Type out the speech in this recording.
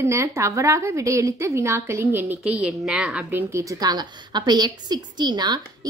என்ன, தவறாக விடையளித்த வினாக்களின் எண்ணிக்கை என்ன அப்படின்னு கேட்டிருக்காங்க. அப்போ எக்ஸ் 60னா.